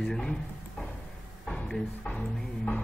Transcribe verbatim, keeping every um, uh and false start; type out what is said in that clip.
Ini. Desk ini.